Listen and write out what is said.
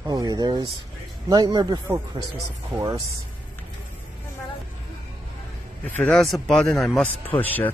Oh yeah, there's Nightmare Before Christmas, of course. If it has a button, I must push it.